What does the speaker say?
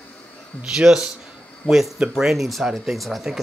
Just with the branding side of things. And I think